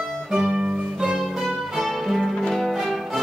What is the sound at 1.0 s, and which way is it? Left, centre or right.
Music, centre.